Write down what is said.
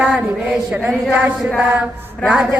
నివేశన నిజాశ్రిత రాజ.